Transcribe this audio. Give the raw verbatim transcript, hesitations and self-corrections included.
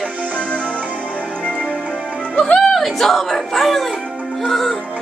Woohoo! It's over, finally!